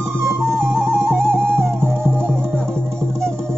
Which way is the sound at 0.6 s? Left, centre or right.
Right.